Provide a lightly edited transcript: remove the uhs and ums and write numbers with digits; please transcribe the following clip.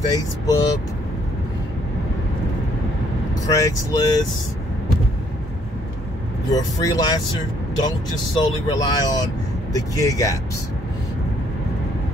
Facebook, Craigslist. You're a freelancer. Don't just solely rely on the gig apps.